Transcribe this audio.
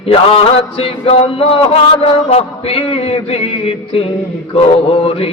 ইয়াছি গমহর পিরিতি করি।